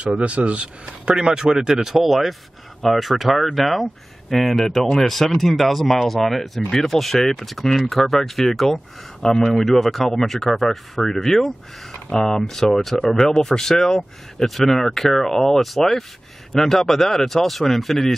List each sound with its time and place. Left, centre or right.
0.0 s speech: right
1.1 s speech: right
2.0 s speech: centre
9.2 s speech: centre
9.7 s speech: centre
11.9 s speech: left